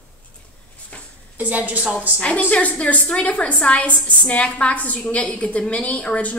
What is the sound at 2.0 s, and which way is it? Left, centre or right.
A woman's voice, centre.